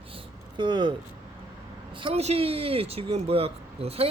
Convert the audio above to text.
그 상시 지금 뭐야 그 상향.